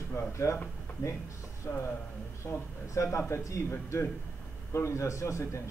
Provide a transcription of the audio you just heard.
Explorateur, mais sa tentative de colonisation, c'est un